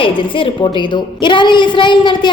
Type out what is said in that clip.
Agency report ചെയ്തു. ഇറാനിൽ Israel നടത്തിയ